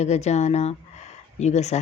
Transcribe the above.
జగజాన.